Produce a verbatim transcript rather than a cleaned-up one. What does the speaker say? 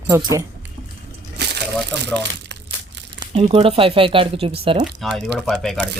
Okay. తర్వాత brown. ఇవి కూడా ఫైవ్ ఫైవ్ కాడికి చూపిస్తారా? ఇది కూడా ఫైవ్ ఫైవ్ కాడికి.